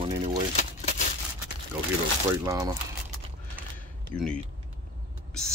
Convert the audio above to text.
Anyway, go hit up Freightliner. You need.